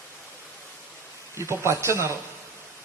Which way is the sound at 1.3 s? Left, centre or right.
Right.